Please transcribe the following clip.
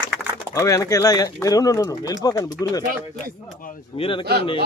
బాబు వెనక ఇలా మీరు ఉండు, ఉండు, ఉండు. వెళ్ళిపోకండి గురుగారు, మీరు వెనకండి.